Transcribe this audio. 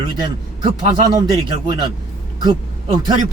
연루된 그 판사놈들이 결국에는 그 엉터리.